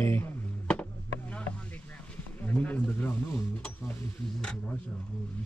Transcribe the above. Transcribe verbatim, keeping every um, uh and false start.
Not on the ground. I mean, on the ground, no. If you go to Russia, go.